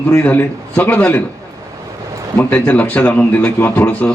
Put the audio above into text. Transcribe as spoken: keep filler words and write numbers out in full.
मंजुरी झाले, सगळं झालेलं. मग त्यांच्या लक्षात आणून दिलं किंवा थोडंसं.